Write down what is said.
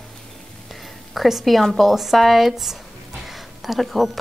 Crispy on both sides. That'll go